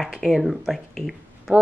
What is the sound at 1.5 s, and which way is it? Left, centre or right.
Speech, right.